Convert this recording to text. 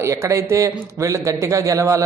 ఎక్కడైతే వీళ్ళు గట్టిగా గెలవాలి.